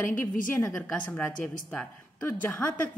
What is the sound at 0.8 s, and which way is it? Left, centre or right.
A woman's voice, left.